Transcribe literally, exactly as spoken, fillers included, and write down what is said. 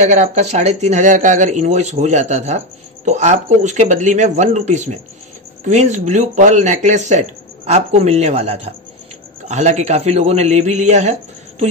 अगर आपका साढ़े तीन हज़ार का अगर इनवॉइस हो जाता था तो आपको उसके बदले में वन रुपीज़ में Queen's blue pearl necklace set आपको मिलने वाला था। हालांकि काफ़ी लोगों ने ले भी लिया है। तो।